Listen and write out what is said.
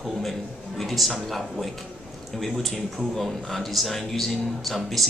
Home and we did some lab work, and we were able to improve on our design using some basic